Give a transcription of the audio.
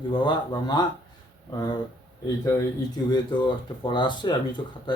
যে বাবা বা মা, এইটা ইউটিউবে তো একটা পড়া আসছে, আমি তো খাতায়।